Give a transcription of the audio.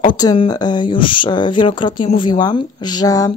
O tym już wielokrotnie mówiłam, że